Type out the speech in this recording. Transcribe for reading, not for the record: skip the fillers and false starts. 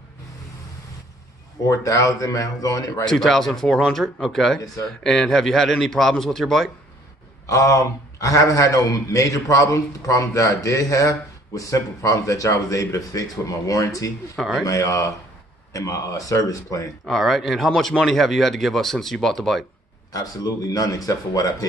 4,000 miles on it, right? 2,400. Okay. Yes, sir. And have you had any problems with your bike? I haven't had no major problems. The problems that I did have was simple problems that y'all was able to fix with my warranty. All right. And my service plan. All right. And how much money have you had to give us since you bought the bike? Absolutely none, except for what I paid.